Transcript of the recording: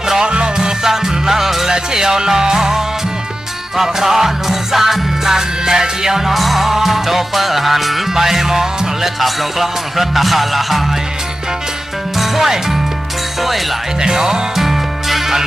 เพราะนุ่งสั้นนั่นแหละเชียวน้อง ก็เพราะนุ่งสั้นนั่นแหละเชียวน้อง โชเฟอร์หันไปมองและขับลงคลองเพราะตาลาย ห้วย ช่วยหลายแต่น้อง อัน